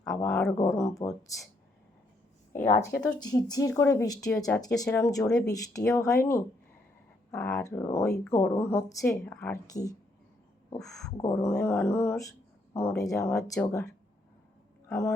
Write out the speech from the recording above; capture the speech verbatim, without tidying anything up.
আবার গরম পড়ছে। এই আজকে তো ঝিরঝির করে বৃষ্টি হচ্ছে, আজকে সেরম জোরে বৃষ্টিও হয়নি, আর ওই গরম হচ্ছে আর কি। উফ, গরমে মানুষ মরে যাওয়ার জোগাড়। আমার।